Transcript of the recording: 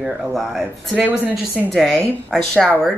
Alive. Today was an interesting day. I showered.